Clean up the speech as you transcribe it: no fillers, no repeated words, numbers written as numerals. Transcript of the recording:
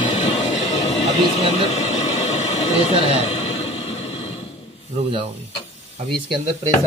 अभी इसमें अंदर प्रेशर है, रुक जाओ अभी इसके अंदर प्रेशर।